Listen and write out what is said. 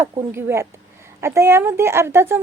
टाकून घेऊयात. आता यामध्ये अर्धा चमचा.